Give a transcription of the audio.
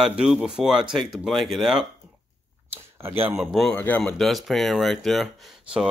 I do before I take the blanket out, I got my broom, I got my dustpan right there. So